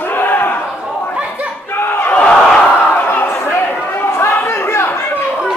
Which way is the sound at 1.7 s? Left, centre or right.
Left.